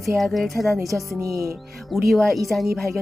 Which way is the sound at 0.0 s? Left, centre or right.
Centre.